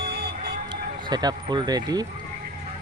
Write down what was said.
সেটা full ready.